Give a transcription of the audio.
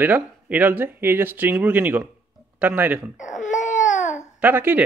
এইডাল যে এই যে ষ্ট্ৰিংবোৰ কেনি গ'ল? তাত নাই দেখোন। তাত আঁকি দে।